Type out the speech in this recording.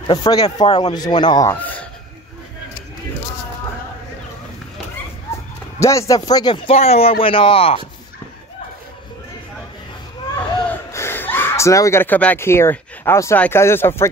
The friggin' fire alarm just went off. That's the friggin' fire alarm went off. So now we got to come back here outside because there's a freaking